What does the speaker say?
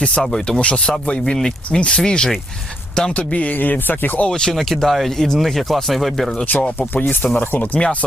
Subway, тому що Subway він свіжий. Там тобі і всяких овочів накидають, і в них є класний вибір, чого поїсти на рахунок м'яса.